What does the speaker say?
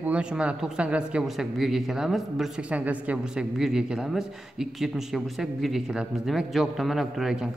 Bo'lgan uchun mana 90 gradusga bursak bu yerga kelamiz, 180 gradusga bursak bu yerga kelamiz, 270 ga bursak bu yerga kelamiz. Demak, javobda mana bu turar ekan.